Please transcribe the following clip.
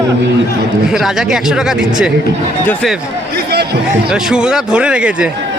রাজাকে 100 টাকা দিচ্ছে জোসেফ, শুভদা ধরে রেখেছে।